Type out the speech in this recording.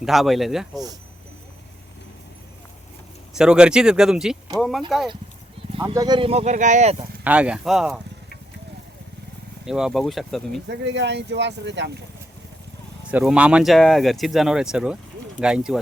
10 बैल आहेत का? हो. सर्व घरचीच आहेत का तुमची? हो, मग काय, आमच्या घरी मोकर गाय आहे आता. हा का? हा. हे बघा, बघू शकता तुम्ही. सगळी गायींची वासर आहेत आमच्या. सर्व मामांच्या घरचीच जनावर आहेत, सर्व गायींची.